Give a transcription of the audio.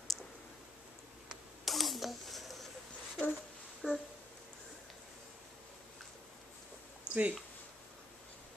Zeke.